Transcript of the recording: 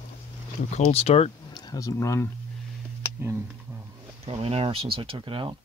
So cold start, hasn't run in probably an hour since I took it out.